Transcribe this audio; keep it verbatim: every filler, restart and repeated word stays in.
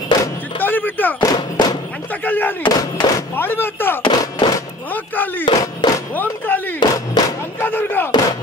చిత్తాని బిడ్డ, పంచకళ్యాణి, పాడిబెత్త, మహాకాళి, ఓం కాళి, కనకదుర్గ.